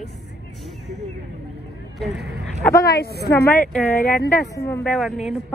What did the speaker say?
അപ്പോൾ ഗൈസ്, നമ്മൾ 2 ദിവസം മുമ്പേ വന്നിരുന്നു.